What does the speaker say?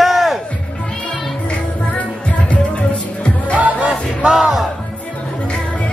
싶어.